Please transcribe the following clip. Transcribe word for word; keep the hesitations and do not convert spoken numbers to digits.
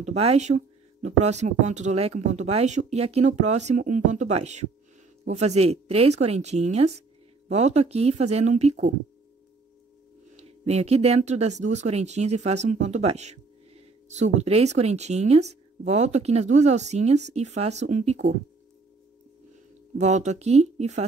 Baixo, no próximo ponto do leque um ponto baixo e aqui no próximo um ponto baixo. Vou fazer três correntinhas, volto aqui fazendo um picô. Venho aqui dentro das duas correntinhas e faço um ponto baixo. Subo três correntinhas, volto aqui nas duas alcinhas e faço um picô. Volto aqui e faço